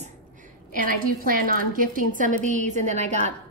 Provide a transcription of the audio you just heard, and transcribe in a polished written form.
And I do plan on gifting some of these, and then I got